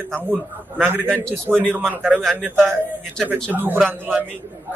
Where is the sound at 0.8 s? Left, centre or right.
Right.